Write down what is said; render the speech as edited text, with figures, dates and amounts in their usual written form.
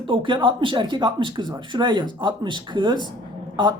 Okuyan 60 erkek 60 kız var. Şuraya yaz. 60 kız,